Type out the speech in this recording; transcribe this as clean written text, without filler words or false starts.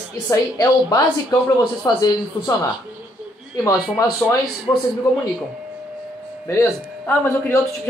Isso aí é o basicão para vocês fazerem funcionar. E mais informações, vocês me comunicam. Beleza? Ah, mas eu queria outro tipo de